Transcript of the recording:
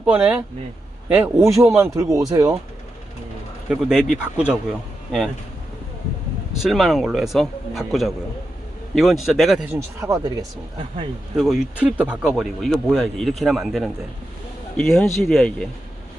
번에 네. 예, 55만 들고 오세요. 그리고 내비 바꾸자고요. 예. 쓸만한 걸로 해서 바꾸자고요. 이건 진짜 내가 대신 사과드리겠습니다. 그리고 이 트립도 바꿔버리고. 이게 뭐야 이게. 이렇게 하면 안 되는데. 이게 현실이야 이게.